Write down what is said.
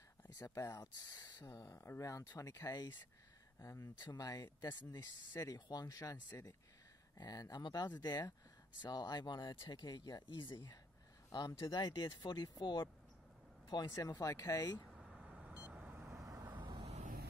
It's about around 20 k's to my destination city, Huangshan City, and I'm about there, so I wanna take it easy. Today I did 44.75 k.